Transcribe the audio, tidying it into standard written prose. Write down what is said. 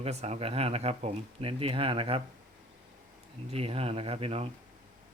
ก็3กับ5นะครับผมเน้นที่5นะครับ เน้นที่5นะครับพี่น้อง